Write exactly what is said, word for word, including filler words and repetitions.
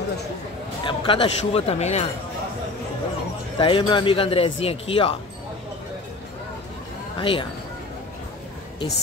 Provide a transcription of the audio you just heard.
É por causa da chuva também, né? Tá aí o meu amigo Andrezinho aqui, ó. Aí, ó. Esse